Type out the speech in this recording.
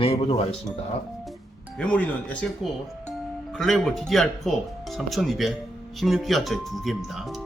진행해 보도록 하겠습니다. 메모리는 에센코 클레버 DDR4 3200 16기가짜리 2개입니다.